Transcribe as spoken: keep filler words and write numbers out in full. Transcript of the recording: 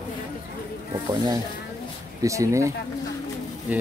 Pokoknya di sini.